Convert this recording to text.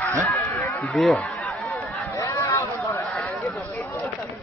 ଦିଅ।